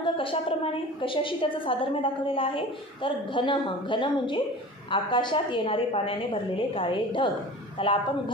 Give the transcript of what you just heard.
कशाप्रमाणे, कशाशी त्याचं साधर्म्य दाखवलेलं आहे? तर घन, घन म्हणजे आकाशात येणारे पाण्याने भरलेले काळे ढग, त्याला आपण.